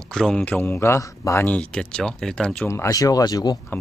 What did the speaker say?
그런 경우가 많이 있겠죠. 일단 좀 아쉬워가지고.